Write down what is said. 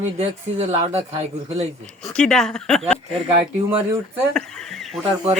আমি দেখছি যে লাউটা খাই করে ফেলাইছে। কিডা? এর গায়ে টিউমারই উঠছে, ওটার পরে।